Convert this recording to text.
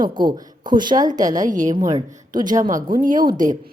नको, खुशाल त्याला ये म्हण, तुझ्या मागून येऊ दे.